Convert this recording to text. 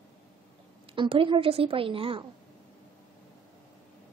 I'm putting her to sleep right now.